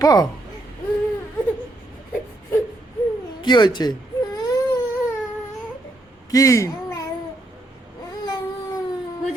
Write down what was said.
কি হয়েছে? কি?